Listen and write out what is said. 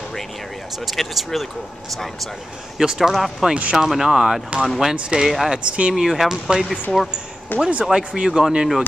rainy area. So it's really cool. So I'm excited. You'll start off playing Chaminade on Wednesday. It's a team you haven't played before. What is it like for you going into a